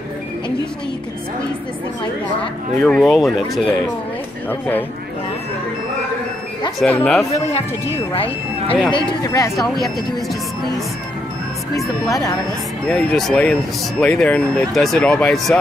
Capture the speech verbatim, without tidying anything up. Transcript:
And usually you can squeeze this thing like that. Now you're rolling it today. Roll it. Either Okay. one. Yeah. That's Is that enough? about all you really have to do, right? I Yeah. mean, they do the rest. All we have to do is just squeeze, squeeze the blood out of us. Yeah, you just lay and lay there, and it does it all by itself.